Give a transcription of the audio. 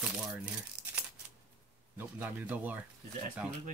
Double R in here. Nope, not even a double R. Does the SP look like?